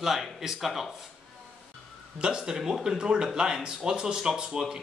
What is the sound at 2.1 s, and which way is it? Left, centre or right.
Speech, right.